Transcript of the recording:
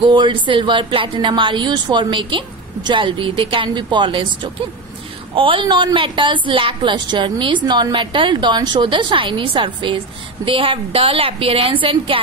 Gold, silver, platinum are used for making jewelry. They can be polished. Okay. All non-metals lack luster, means non-metal don't show the shiny surface. They have dull appearance and